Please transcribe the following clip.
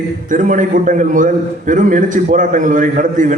தெருமுனை கூட்டங்கள் முதல் பெரும் எழுச்சி போராட்டங்கள் வரை நடத்தி.